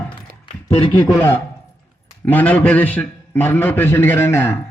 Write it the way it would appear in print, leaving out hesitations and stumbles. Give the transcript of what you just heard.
పెరికికుల మండల ప్రెసిడెంట్ గారైన.